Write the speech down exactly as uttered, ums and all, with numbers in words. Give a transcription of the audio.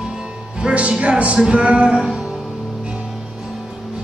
First you gotta survive.